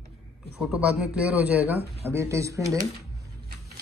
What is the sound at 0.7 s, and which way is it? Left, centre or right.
Speech, centre.